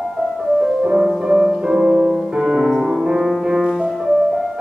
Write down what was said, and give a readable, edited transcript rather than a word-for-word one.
(no speech)